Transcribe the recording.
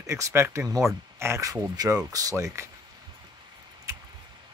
Expecting more actual jokes, like.